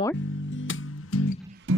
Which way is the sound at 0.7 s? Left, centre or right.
Left.